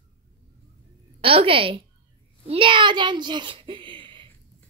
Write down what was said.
Okay. Now time to check.